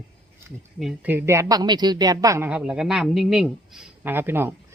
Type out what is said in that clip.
นี่ถือแดดบ้างไม่ถือแดดบ้างนะครับ แล้วก็น้ำนิ่งๆนะครับ พี่น้อง